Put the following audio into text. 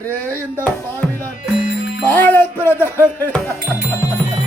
இந்த பாவிதான் வாழ பிறந்தவர்.